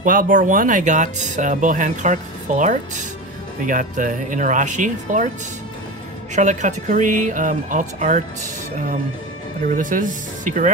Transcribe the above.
Wild Boar 1, I got Bohan Kark full art. We got the Inuarashi full art. Charlotte Katakuri, alt art, whatever this is, secret rare.